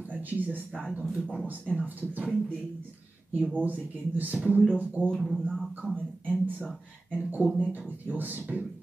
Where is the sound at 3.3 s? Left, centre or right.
Right.